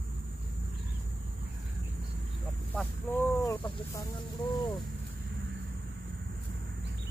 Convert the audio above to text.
Lepas bro, lepas di tangan bro.